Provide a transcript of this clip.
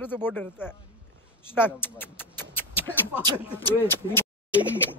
से बहुत डरता है।